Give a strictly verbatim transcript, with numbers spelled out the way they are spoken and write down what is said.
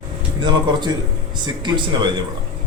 ഇനി നമുക്ക് കുറച്ച് സിക്ലിഡ്സിനെ പരിചയപ്പെടാം.